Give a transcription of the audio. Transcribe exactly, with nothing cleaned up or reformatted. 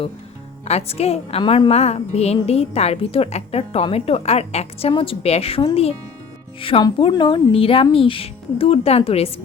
আজকে আমার মা ভেন্ডি, তার ভিতর একটা টমেটো আর এক চামচ বেসন দিয়ে সম্পূর্ণ নিরামিষ দুর্দান্ত রেসিপি।